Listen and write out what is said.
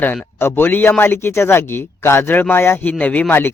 कारण अबोली या मालिकेच्या जागी काजळमाया ही नवी मालिका.